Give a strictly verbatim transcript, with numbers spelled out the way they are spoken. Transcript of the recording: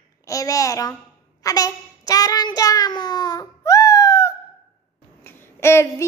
È vero. Vabbè, ci arrangiamo. Uh! E